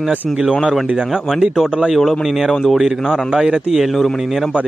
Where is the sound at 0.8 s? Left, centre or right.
Centre.